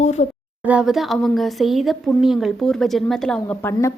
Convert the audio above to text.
அதாவது அவங்க செய்த புண்ணியங்கள், பூர்வ ஜென்மத்தில் அவங்க பண்ண